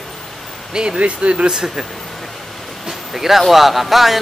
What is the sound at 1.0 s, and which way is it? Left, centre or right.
Speech, right.